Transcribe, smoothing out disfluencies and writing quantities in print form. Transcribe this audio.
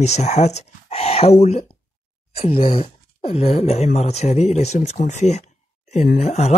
مساحات حول العمارات هذه لازم تكون فيه.